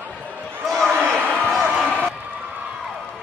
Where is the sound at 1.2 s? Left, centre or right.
Right.